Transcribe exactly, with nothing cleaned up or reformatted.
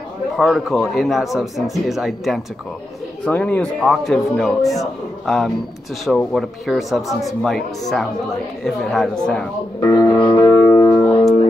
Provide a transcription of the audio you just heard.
Particle in that substance is identical. So I'm gonna use octave notes um, to show what a pure substance might sound like if it had a sound.